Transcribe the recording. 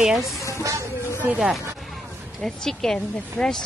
Yes. See that? The chicken, the fresh.